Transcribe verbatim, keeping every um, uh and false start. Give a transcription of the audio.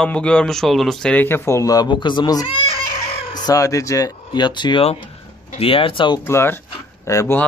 Bu görmüş olduğunuz teneke folluğa bu kızımız sadece yatıyor. Diğer tavuklar e, bu.